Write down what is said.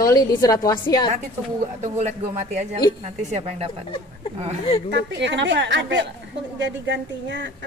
Di surat wasiat. Nanti tunggu tunggu let gue mati aja, nanti siapa yang dapat. Tapi Ya, kenapa adek jadi gantinya.